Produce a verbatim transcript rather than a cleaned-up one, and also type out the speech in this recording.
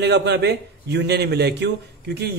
मिलेगा आपको यहाँ पे? यूनियन ही मिलेगा। क्यों? क्योंकि।